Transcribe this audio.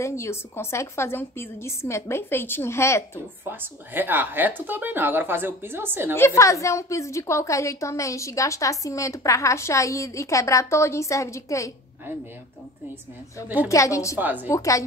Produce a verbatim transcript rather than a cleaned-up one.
Denilson consegue fazer um piso de cimento bem feitinho, reto? Eu faço re... Ah, reto também não. Agora fazer o piso eu sei, não. E fazer um piso de qualquer jeito também, a gente gastar cimento pra rachar e, e quebrar todo, serve de quê? É mesmo, então tem isso mesmo. Então deixa porque a gente, fazer. Porque a gente